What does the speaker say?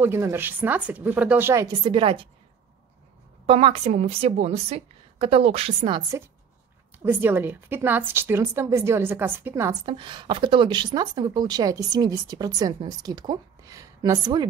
Номер 16 вы продолжаете собирать по максимуму все бонусы. Каталог 16 вы сделали в 15, 14, вы сделали заказ в 15, а в каталоге 16 вы получаете 70% скидку на свой.